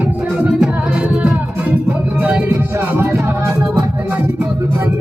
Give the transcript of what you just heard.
रिक्षावाला, बघतोय रिक्षावाला, वाट माझी बघतोय.